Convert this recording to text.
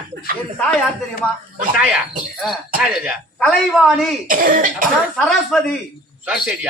என் தாய் யார் தெரியுமா? உன் தாயா? யார் அது? கலைவாணி, அதாவது சரஸ்வதி. சரஸ்வதியா?